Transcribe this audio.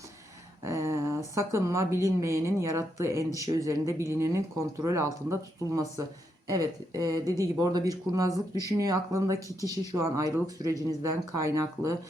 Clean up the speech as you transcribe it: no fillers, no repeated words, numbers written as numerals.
Sakınma, bilinmeyenin yarattığı endişe üzerinde bilinenin kontrol altında tutulması. Evet, dediği gibi orada bir kurnazlık düşünüyor aklındaki kişi şu an ayrılık sürecinizden kaynaklı.